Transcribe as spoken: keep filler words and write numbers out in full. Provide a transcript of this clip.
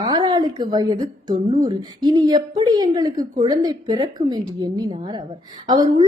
சாராளுக்கு வயது தொண்ணூறு. இனி எப்படி எங்களுக்கு குழந்தை பிறக்கும் என்று எண்ணினார் அவர். அவர்.